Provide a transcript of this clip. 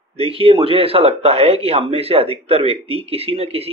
देखिए, मुझे ऐसा लगता है कि हम में से अधिकतर व्यक्ति किसी न किसी।